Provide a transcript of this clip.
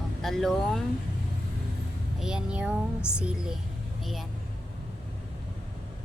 Talong. Ayan yung sili. Ayan.